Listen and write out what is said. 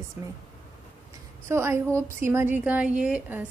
इसमें। सो I hope सीमा जी का ये।